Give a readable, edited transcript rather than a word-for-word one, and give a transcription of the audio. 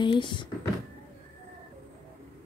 Guys.